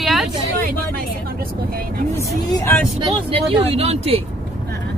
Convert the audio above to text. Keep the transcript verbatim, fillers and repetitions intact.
Yet? I did my secondary school here in You see, and she knows more Then, then you, than you don't take.